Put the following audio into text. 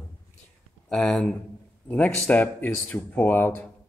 And the next step is to pull out